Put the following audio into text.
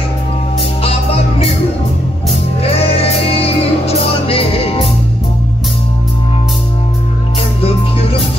Of a new day dawning and the beautiful.